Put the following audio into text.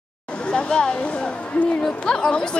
Ça va, mais le pauvre, en plus.